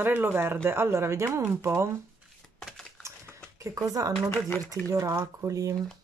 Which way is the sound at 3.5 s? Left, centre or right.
Right.